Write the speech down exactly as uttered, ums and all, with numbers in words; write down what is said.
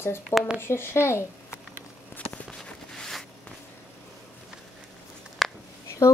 С помощью шеи.